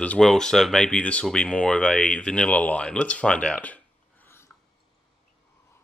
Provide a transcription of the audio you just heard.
As well, so maybe this will be more of a vanilla line. Let's find out.